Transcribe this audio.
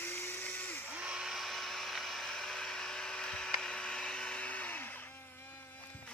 (no speech)